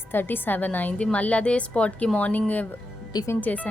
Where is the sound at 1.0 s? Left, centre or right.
Left.